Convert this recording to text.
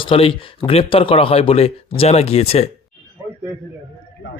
স্থলেই গ্রেপ্তার করা হয় বলে জানা গিয়েছে।